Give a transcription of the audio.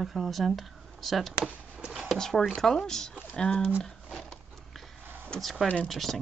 Colorscent set. There's 40 colors and it's quite interesting.